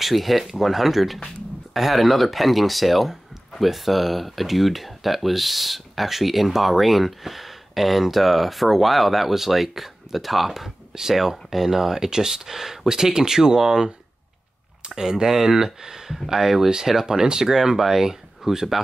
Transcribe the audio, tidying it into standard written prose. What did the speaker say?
Actually hit 100. I had another pending sale with a dude that was actually in Bahrain, and for a while that was like the top sale, and it just was taking too long. And then I was hit up on Instagram by who's about